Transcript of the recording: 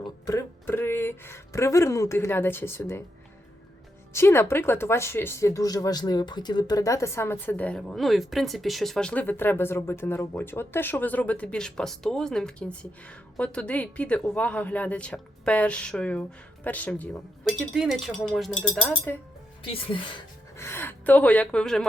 Привернути глядача сюди. Чи, наприклад, у вас щось є дуже важливе, б хотіли передати саме це дерево. Ну і, в принципі, щось важливе треба зробити на роботі. От те, що ви зробите більш пастозним в кінці, от туди і піде увага глядача першим ділом. Єдине, чого можна додати після того, як ви вже